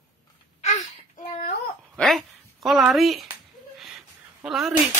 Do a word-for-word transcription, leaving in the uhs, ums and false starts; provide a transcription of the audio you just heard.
Ah, nggak mau. Eh, kok lari? Kok lari?